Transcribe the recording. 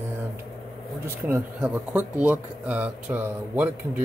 And we're just going to have a quick look at what it can do.